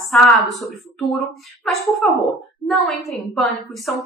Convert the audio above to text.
Passado, sobre o futuro, mas por favor, não entrem em pânico, são